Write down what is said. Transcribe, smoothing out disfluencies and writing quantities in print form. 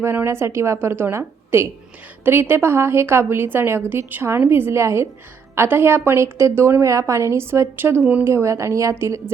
बनवण्यासाठी वापरतो ना ते. तर इथे पहा, हे काबुली चणे अगदी छान भिजले आहेत. आता हे आपण 1 ते 2 वेळा पाण्याने स्वच्छ धुवून घेऊयात आणि यातील